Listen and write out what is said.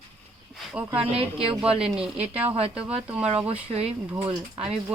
ওখানে কেউ বলেনি, এটা হয়তোবা তোমার অবশ্যই ভুল। আমি।